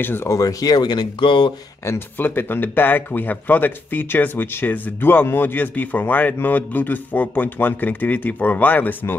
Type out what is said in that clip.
Over here, we're gonna go and flip it on the back. We have product features, which is dual mode, USB for wired mode, Bluetooth 4.1 connectivity for wireless mode.